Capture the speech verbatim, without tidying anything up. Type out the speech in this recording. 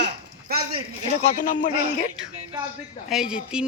এটা কত নম্বর রেলগেট? এই যে তিন।